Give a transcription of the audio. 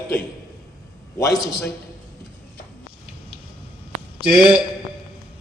Why suicide? Che.